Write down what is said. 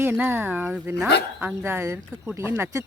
என்ன ஆகுதுன்னா அந்த இருக்கக்கூடிய நட்சத்திர.